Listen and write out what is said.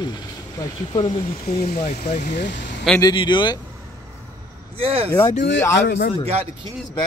Like, she put them in between, like, right here. And did you do it? Yes. Did I do it? I don't remember. Got the keys back.